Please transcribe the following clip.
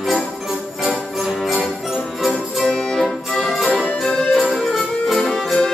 (no speech)